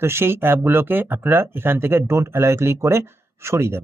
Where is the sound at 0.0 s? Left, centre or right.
Right.